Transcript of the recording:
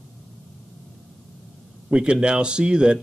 We can now see that